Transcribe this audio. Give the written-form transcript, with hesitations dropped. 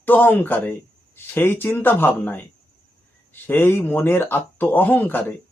অহংকারে, সেই চিন্তা ভাবনায়, সেই মনের আত্ম অহংকারে।